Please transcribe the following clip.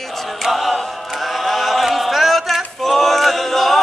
I haven't felt that for the